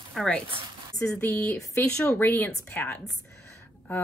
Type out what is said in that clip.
All right, this is the Facial Radiance Pads.